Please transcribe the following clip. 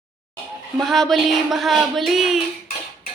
Mahabali Mahabali.